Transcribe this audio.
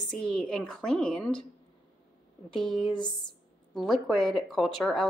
See and cleaned these liquid culture.